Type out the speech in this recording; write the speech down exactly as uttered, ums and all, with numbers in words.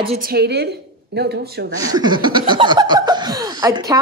Agitated. No, don't show that. A